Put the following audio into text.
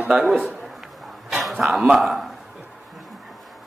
Itu sama.